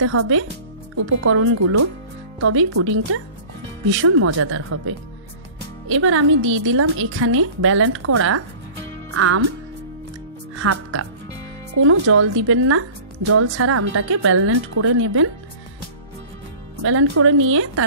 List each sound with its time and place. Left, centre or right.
0.0 s a woman's voice: right
10.6 s speech: right
16.8 s a woman's voice: right